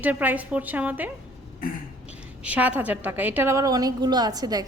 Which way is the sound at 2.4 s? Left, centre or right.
Centre.